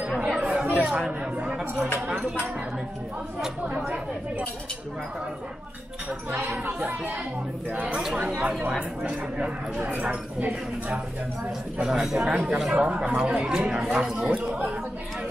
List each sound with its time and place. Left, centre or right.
0.2 s chatter: centre
0.5 s chatter: right
0.7 s speech: centre
7.7 s speech: right
9.8 s speech: right
11.8 s speech: centre
12.3 s speech: right